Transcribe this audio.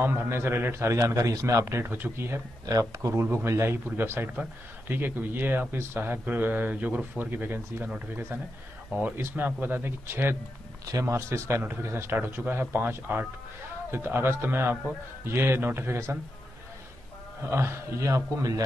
Form भरने से related सारी जानकारी इसमें अपडेट हो चुकी है, आपको रूल बुक मिल जाएगी पूरी वेबसाइट पर, ठीक है। ये आपकी सहायक जो ग्रुप 4 की वैकेंसी का नोटिफिकेशन है और इसमें आपको बता दें कि 6 मार्च से इसका नोटिफिकेशन स्टार्ट हो चुका है। 5-8 अगस्त में आपको ये नोटिफिकेशन ये आपको मिल जाएगा।